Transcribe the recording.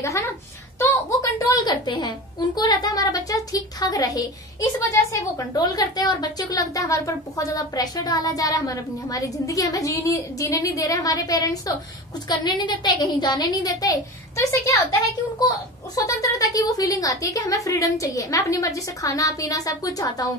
है ना। तो वो कंट्रोल करते हैं, उनको रहता है हमारा बच्चा ठीक ठाक रहे, इस वजह से वो कंट्रोल करते हैं। और बच्चे को लगता है हमारे ऊपर बहुत ज्यादा प्रेशर डाला जा रहा है, हमारी जिंदगी हमें जीने नहीं दे रहे हमारे पेरेंट्स, तो कुछ करने नहीं देते, कहीं जाने नहीं देते। तो इससे क्या होता है कि उनको स्वतंत्रता की वो फीलिंग आती है कि हमें फ्रीडम चाहिए, मैं अपनी मर्जी से खाना पीना सब कुछ चाहता हूँ।